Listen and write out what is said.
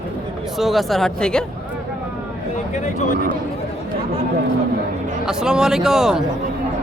চৌগাছার হাট থেকে। আসসালামু আলাইকুম।